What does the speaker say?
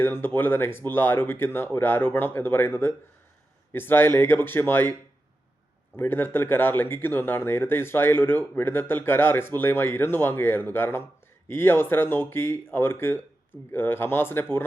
ചെയ്തതുപോലെ തന്നെ ഹിസ്ബുള്ള ആരോപിക്കുന്ന ഒരു ആരോപണം എന്ന് പറയുന്നത് ഇസ്രായേൽ ഏകപക്ഷീയമായി വെടിനിർത്തൽ കരാർ ലംഘിക്കുന്നു എന്നാണ്. നേരത്തെ ഇസ്രായേൽ ഒരു വെടിനിർത്തൽ കരാർ ഹിസ്ബുള്ളയുമായി ഇരന്നു വാങ്ങുകയായിരുന്നു. കാരണം ഈ അവസരം നോക്കി അവർക്ക് ഹമാസിനെ പൂർണ്ണ